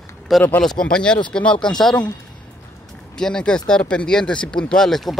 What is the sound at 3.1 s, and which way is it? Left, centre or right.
Speech, centre.